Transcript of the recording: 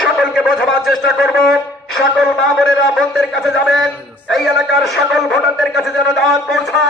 সকলকে বোঝাবার চেষ্টা করব। সকল মা বোনেরা বোনদের কাছে যাবেন, এই এলাকার সকল ভোটারদের কাছে যেন দাওয়াত পৌঁছায়।